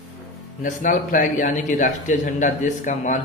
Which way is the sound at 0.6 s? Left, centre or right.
Left.